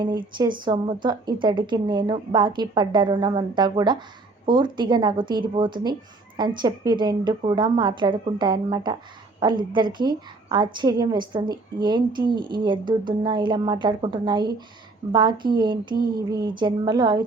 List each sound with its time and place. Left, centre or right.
0.0 s speech: centre